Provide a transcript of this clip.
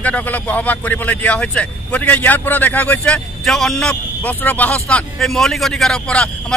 তেখেতসকলক বসবাস কৰিবলৈ দিয়া হৈছে। গতিকে ইয়াৰ পৰা দেখা গৈছে যে অন্ন, বস্ত্ৰ, বাসস্থান এই মৌলিক অধিকাৰৰ পৰা আমাৰ।